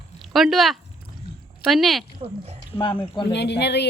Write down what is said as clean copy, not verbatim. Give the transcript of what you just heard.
കൊണ്ടുവാ പൊന്നെ. മാമി. ഞാൻ.